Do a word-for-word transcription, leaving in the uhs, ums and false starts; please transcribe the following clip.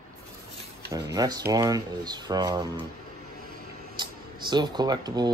And the next one is from Silph Collectibles.